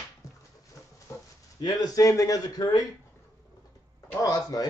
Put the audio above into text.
You have the same thing as a Curry? Oh, that's nice.